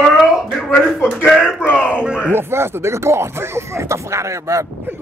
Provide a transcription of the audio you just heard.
World, get ready for Gabriel. A little faster, nigga. Come on. Get the fuck out of here, man.